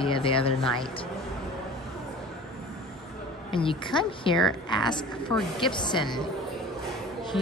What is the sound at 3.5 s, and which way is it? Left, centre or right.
A woman's voice, centre.